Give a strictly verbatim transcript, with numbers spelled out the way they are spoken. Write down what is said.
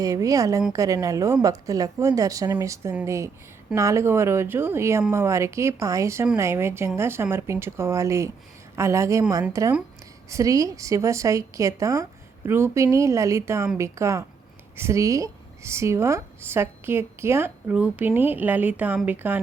దేవి అలంకరణలో భక్తులకు దర్శనమిస్తుంది. నాలుగవ రోజు ఈ అమ్మవారికి పాయసం నైవేద్యంగా సమర్పించుకోవాలి. అలాగే మంత్రం శ్రీ శివసైక్యత రూపిణి లలితాంబిక, శ్రీ శివ సఖ్యక్య రూపిణి లలితాంబిక.